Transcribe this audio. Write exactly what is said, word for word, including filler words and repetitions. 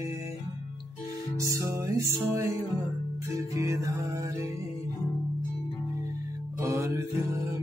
सोए सोए वक्त के धारे और दिल।